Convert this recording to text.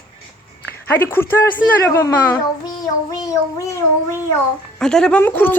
Hadi kurtarsın arabamı. Vio, vio, vio, vio. Hadi arabamı kurtar.